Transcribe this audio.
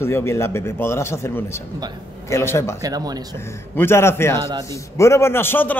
Estudiado bien la PP, podrás hacerme un examen. Vale. Que lo sepas. Quedamos en eso. Muchas gracias. Nada, a ti. Bueno, pues nosotros.